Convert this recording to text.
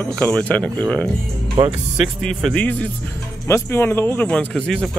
Colorway technically, right? $160 for these. These must be one of the older ones because these have